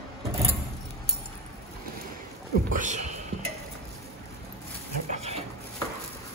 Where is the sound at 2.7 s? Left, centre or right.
Right.